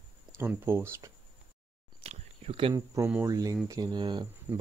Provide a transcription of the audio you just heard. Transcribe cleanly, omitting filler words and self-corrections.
On post. You can promote link in a